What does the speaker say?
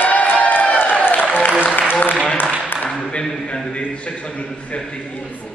Paul Mack, an independent candidate, 638 votes.